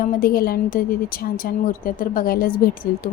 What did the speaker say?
मध्ये गेल्यानंतर तिथे छान छान मूर्त्या तर बघायलाच भेटतील.